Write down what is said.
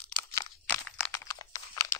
(no speech)